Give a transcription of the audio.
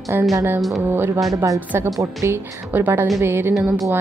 എന്താണ് ഒരുപാട് ബൾബ്സൊക്കെ പൊട്ടി ഒരുപാട് അതിന് വേരിനൊന്നും പോകാൻ.